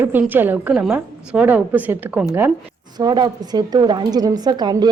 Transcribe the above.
ஒரு பிஞ்சு அளவுக்கு நம்ம சோடா உப்பு சேர்த்துக்கோங்க. சோடா உப்பு சேர்த்து ஒரு 5 நிமிஷம் கரண்டியை.